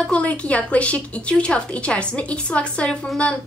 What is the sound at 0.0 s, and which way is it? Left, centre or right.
A woman's voice, centre.